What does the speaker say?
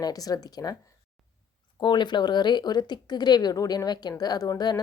ശ്രദ്ധിക്കണം. കോളിഫ്ലവർ കറി ഒരു തിക്ക് ഗ്രേവിയോട് കൂടിയാണ് വെക്കുന്നത്. അതുകൊണ്ട് തന്നെ.